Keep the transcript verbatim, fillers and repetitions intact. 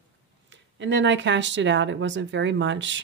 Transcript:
And then I cashed it out. It wasn't very much.